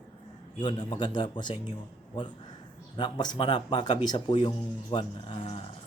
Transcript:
Yun ang maganda po sa inyo. Mas makabisa po yung one.